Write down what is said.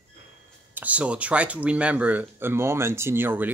So try to remember a moment in your